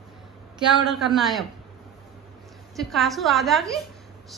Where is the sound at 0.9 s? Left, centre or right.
Centre.